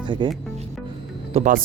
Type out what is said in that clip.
থেকে। তো বাস।